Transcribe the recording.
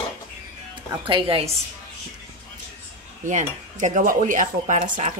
Okay, guys. Yan. Gagawa uli ako para sa akin.